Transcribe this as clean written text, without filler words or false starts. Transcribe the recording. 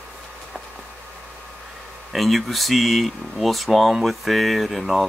And you can see what's wrong with it and all.